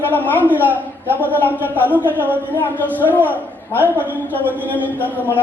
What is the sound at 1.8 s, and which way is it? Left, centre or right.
Speech, right.